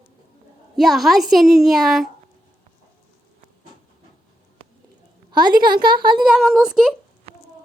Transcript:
Ya hay senin ya. Hadi kanka, hadi Lewandowski.